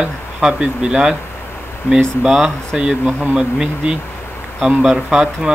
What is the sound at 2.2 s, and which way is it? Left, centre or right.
Speech, centre.